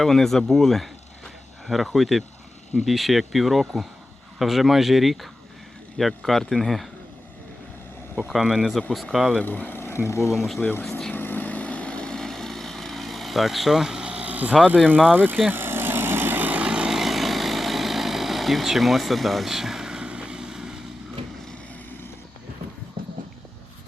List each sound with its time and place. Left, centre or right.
0.0 s speech: centre
8.3 s speech: centre
9.4 s speech: left
10.3 s speech: centre
10.6 s speech: left
11.1 s vehicle: left; by 17.0 s centre
17.0 s vehicle: centre